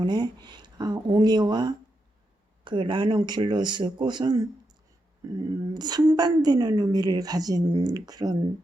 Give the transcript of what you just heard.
옹이와 그 라넌큘러스 꽃은 상반되는 의미를 가진 그런.